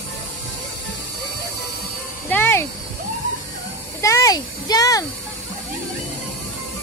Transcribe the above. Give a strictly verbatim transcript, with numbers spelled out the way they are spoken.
Day! Day! Jump!